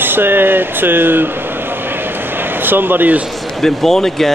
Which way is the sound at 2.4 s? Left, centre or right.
Right.